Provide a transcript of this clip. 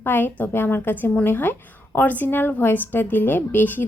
পায়, তবে আমার কাছে মনে হয় অরিজিনাল ভয়েসটা দিলে বেশি।